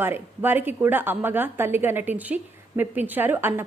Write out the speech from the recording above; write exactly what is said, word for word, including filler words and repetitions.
వారే. వారికి కూడా అమ్మగా, తల్లిగా నటించి మెప్పించారు అన్న.